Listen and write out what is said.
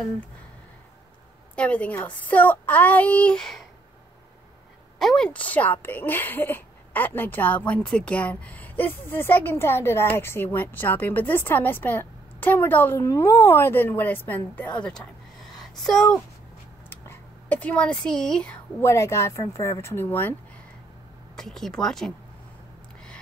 And everything else. So I went shopping at my job once again. This is the second time that I actually went shopping, but this time I spent $10 more than what I spent the other time. So if you want to see what I got from Forever 21, keep watching.